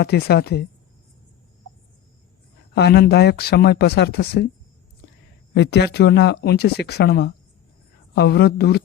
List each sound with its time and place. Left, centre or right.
0.0 s speech: left
2.7 s speech: left
5.5 s speech: left